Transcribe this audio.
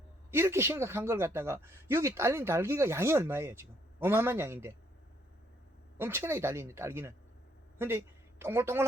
이렇게 심각한 걸 갖다가 여기 딸린 딸기가 양이 얼마예요 지금? 어마어마한 양인데 엄청나게 달리는 딸기는. 근데 동글동글.